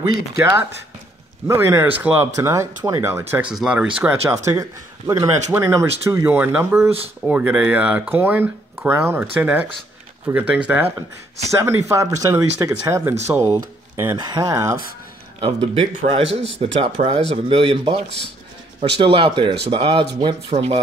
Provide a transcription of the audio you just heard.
We've got Millionaires Club tonight, $20 Texas Lottery scratch-off ticket. Looking to match winning numbers to your numbers or get a coin, crown, or 10X for good things to happen. 75% of these tickets have been sold, and half of the big prizes, the top prize of $1 million, are still out there. So the odds went from